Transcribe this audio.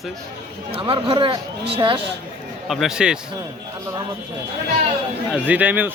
আমার ঘরে শেষ। আপনার শেষ? হ্যাঁ, আল্লাহর রহমত শেষ। আর যে টাইমে।